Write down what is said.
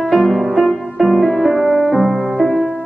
(no speech)